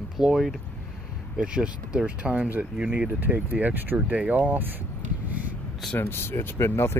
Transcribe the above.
Employed. It's just there's times that you need to take the extra day off, since it's been nothing.